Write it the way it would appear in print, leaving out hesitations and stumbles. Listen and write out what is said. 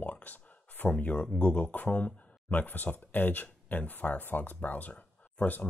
Works from your Google Chrome, Microsoft Edge, and Firefox browser. First, I'm